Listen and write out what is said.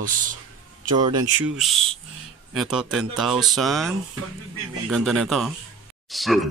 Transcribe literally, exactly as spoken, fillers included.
Jordan shoes. Ito, ten thousand. Ganda nito, oh. Seven.